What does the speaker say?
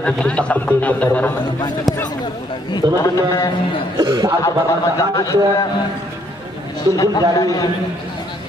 बिजली सब टीम के दोनों टीम में आपको बर्बाद एक सुलझुल खिलाड़ी।